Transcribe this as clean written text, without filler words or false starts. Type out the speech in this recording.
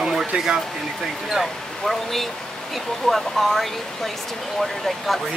No more takeout, anything today? No, we're only people who have already placed an order that got.